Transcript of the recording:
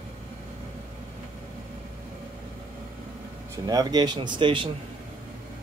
So navigation station.